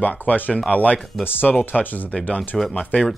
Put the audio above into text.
Question. I like the subtle touches that they've done to it. My favorite